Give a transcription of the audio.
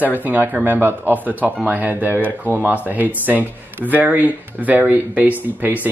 Everything I can remember off the top of my head there. We got a Cooler Master heatsink. Very, very beastie PC.